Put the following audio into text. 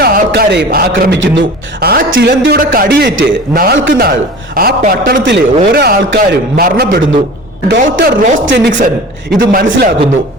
ആൾക്കാരെയും ആക്രമിക്കുന്നു. ആ ചിലന്തിയുടെ കടിയേറ്റ് നാൾക്ക് നാൾ ആ പട്ടണത്തിലെ ഓരോ ആൾക്കാരും മരണപ്പെടുന്നു. ഡോക്ടർ റോസ് ജെന്നിങ്സൺ ഇത് മനസ്സിലാക്കുന്നു.